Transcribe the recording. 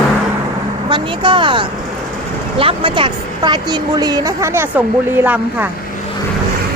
วันนี้ก็ รับมาจากปราจีนบุรีนะคะ เนี่ยส่งบุรีรัมย์ค่ะ